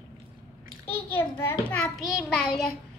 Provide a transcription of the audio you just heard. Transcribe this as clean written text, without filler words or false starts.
Papi.